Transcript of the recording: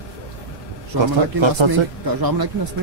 Ժամանակին ասում ենք, ժամանակին ասում։